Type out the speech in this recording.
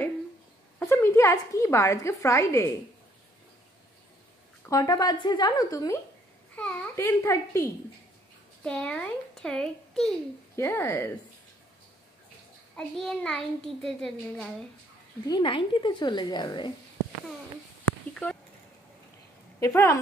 আচ্ছা মিঠি, আজ কি বার? আজকে ফ্রাইডে। কটা বাজছে জানো তুমি? হ্যাঁ। 10:30। 10:30। ইয়েস। আর দিয়ে 90-তে চলে যাবে। দিয়ে 90-তে চলে যাবে। হ্যাঁ। কি করে? এরপর।